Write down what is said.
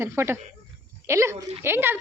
Photo. ఎల్లు, ఏం కాదు.